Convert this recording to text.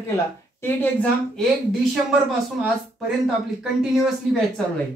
केला. TET exam 1 December पासून आजपर्यंत आपली कंटिन्युअसली बॅच चालू आहे.